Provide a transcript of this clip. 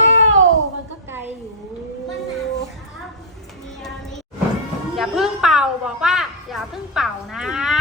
วมันก็ไกลอยู่ อย่าเพิ่งเป่าบอกว่า อย่าเพิ่งเป่านะ